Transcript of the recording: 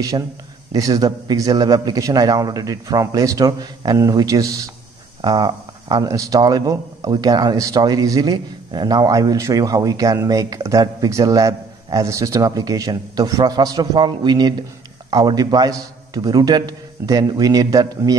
This is the PixelLab application. I downloaded it from Play Store, and which is uninstallable. We can uninstall it easily. Now I will show you how we can make that PixelLab as a system application. So first of all, we need our device to be rooted. Then we need that Mi.